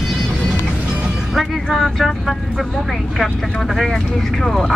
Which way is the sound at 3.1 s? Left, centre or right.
Centre.